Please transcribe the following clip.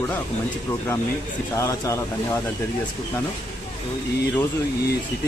కూడా ఒక మంచి ప్రోగ్రామ్ని చాలా చాలా ధన్యవాదాలు తెలియజేసుకుంటున్నాను. సో ఈ రోజు ఈ సిటీ